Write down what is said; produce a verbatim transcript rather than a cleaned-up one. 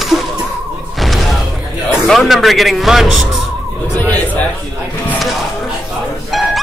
Phone number getting munched. Looks like it attacked you.